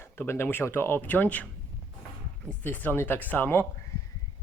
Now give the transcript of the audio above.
To będę musiał to obciąć. I z tej strony tak samo.